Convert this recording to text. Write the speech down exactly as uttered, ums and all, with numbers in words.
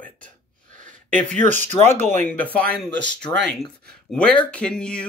If you're struggling to find the strength, where can you